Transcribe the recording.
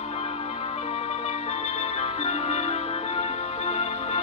(no speech)